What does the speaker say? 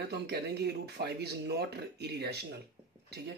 तो हम कह देंगे √5 is not irrational, ठीक है।